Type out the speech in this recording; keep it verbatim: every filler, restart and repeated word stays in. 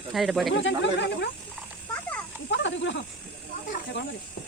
হ্যাঁ, এটা বয়।